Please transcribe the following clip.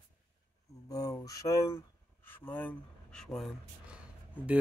Баушайн, Шмайн, Швайн.